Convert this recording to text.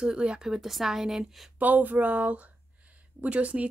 Absolutely happy with the signing, but overall, we just need